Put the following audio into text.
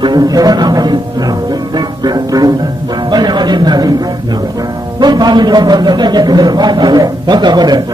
Cɛba n'a kɔni. Ba ɲamaden nali. Ko fa min tɔgɔ fɔ dɔ ɲɛ tɛmɛ fa ta bɔ. Fa ta bɔ dɛ.